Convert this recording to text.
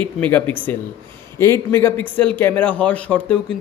8 megapixel। 8 megapixel camera হওয়ার সত্ত্বেও কিন্তু।